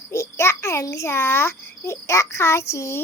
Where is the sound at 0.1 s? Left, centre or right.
Left.